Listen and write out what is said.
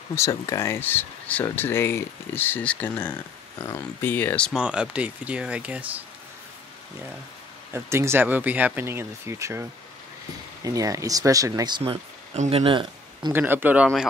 What's up, guys? So today is just gonna be a small update video, I guess. Yeah, of things that will be happening in the future. And yeah, especially next month. I'm gonna upload all my